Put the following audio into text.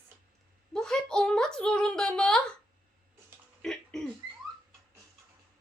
Bu hep olmak zorunda mı?